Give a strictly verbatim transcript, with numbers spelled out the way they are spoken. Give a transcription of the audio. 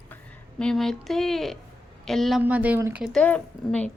మేమైతే ఎల్లమ్మ దేవునికి అయితే.